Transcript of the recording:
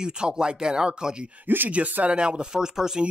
You talk like that in our country. You should just settle down with the first person you